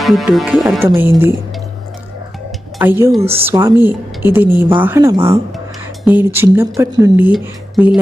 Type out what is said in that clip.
మిట్టూకి అర్థమైంది. అయ్యో స్వామి, ఇది నీ వాహనమా? నేను చిన్నప్పటి నుండి వీళ్ళ